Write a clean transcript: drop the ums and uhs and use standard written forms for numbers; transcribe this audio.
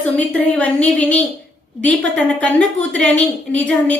సుమిత్ర ఇవన్నీ విని దీప తన కన్న కూతురే అని నిజాన్ని